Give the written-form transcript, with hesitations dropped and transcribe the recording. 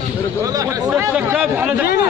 وتكافح على.